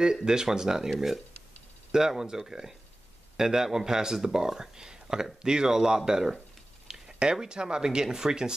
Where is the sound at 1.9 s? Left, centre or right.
Centre.